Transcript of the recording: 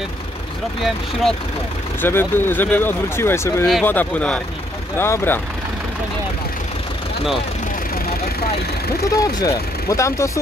Zrobiłem w środku. Żeby odwróciłeś, żeby woda płynęła. Dobra. Dużo nie ma. No. Nawet fajnie. No to dobrze, bo tam to.